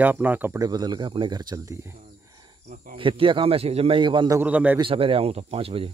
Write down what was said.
अपना कपड़े बदल के अपने घर चल दिए। खेती का काम ऐसे, जब मैं ये बंदा करूँ तो मैं भी सवेरे आऊँ था 5 बजे।